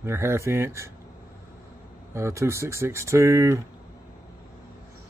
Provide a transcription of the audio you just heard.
They're half inch. 2662.